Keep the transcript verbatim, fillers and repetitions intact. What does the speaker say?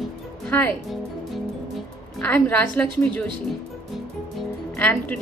Hi, I'm Rajlakshmi Joshi, and today.